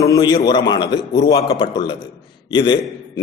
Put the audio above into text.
நுண்ணுயிர் உரமானது உருவாக்கப்பட்டுள்ளது. இது.